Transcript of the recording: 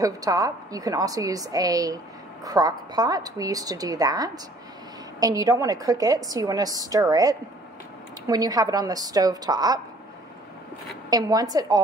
Top. You can also use a crock pot. We used to do that. And you don't want to cook it, so you want to stir it when you have it on the stove top. And once it all